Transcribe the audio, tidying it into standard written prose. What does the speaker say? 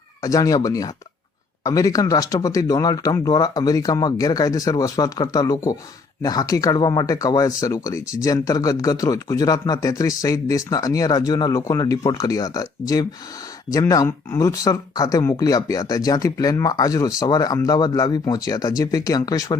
અજાણ્યા બન્યા હતા. અમેરિકન રાષ્ટ્રપતિ ડોનાલ્ડ ટ્રમ્પ દ્વારા અમેરિકામાં ગેરકાયદેસર વસવાટ કરતા લોકોને હાંકી કાઢવા માટે કવાયત શરૂ કરી છે, જે અંતર્ગત ગતરોજ ગુજરાતના 33 સહિત દેશના અન્ય રાજ્યોના લોકોને ડિપોર્ટ કર્યા હતા, જેમને અમૃતસર ખાતે મોકલી આપ્યા હતા, જ્યાંથી પ્લેનમાં આજરોજ સવારે અમદાવાદ લાવી પહોંચ્યા હતા, જે પૈકી અંકલેશ્વર.